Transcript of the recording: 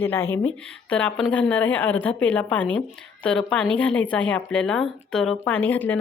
आहे मी. तर आपण घालणार आहे अर्धा पेला पाणी. तर पाणी घालायचं आहे आपल्याला. तर पाणी घातल्यानंतर.